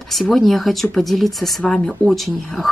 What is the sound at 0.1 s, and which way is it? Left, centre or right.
Speech, centre.